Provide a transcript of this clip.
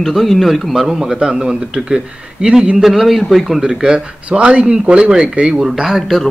இன்ன வரைக்கும் மர்மமாகத்தான் வந்து வந்துட்டு இருக்கு. இது இந்த நிலைமையில் போய் கொண்டிருக்க சுவாதியின் கொலை வழக்கை ஒரு டைரக்டர்.